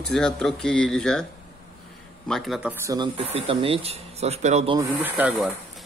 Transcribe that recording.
Já troquei ele já. A máquina tá funcionando perfeitamente. Só esperar o dono vir buscar agora.